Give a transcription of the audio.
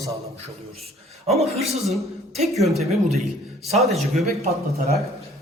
Sağlamış oluyoruz. Ama hırsızın tek yöntemi bu değil. Sadece göbek patlatarak.